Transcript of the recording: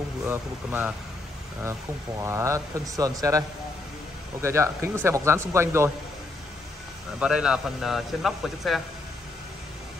Khu vực mà khung của thân sườn xe đây. Ok chưa? Kính của xe bọc dán xung quanh rồi. Và đây là phần trên nóc của chiếc xe.